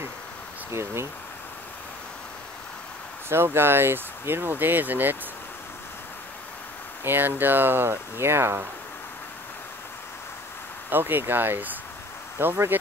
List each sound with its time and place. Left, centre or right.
0.7 s speech: right
3.3 s speech: right
7.1 s speech: right
10.9 s speech: right